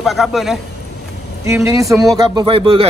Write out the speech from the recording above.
Dapat carbon eh. Team macam ni semua carbon fiber guys.